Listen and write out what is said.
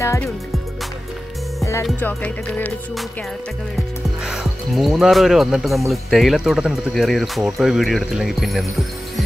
എല്ലാവരും ഉണ്ട്. എല്ലാവരും ചോക്ലേറ്റ് ഒക്കെ മേടിച്ചു, ക്യാരറ്റൊക്കെ മേടിച്ചു. മൂന്നാർ വരെ വന്നിട്ട് നമ്മൾ തേയിലത്തോട്ടത്തിനടുത്ത് കയറിയ ഒരു ഫോട്ടോ വീഡിയോ എടുത്തില്ലെങ്കിൽ പിന്നെന്ത്?